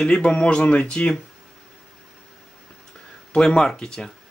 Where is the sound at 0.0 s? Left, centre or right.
Centre.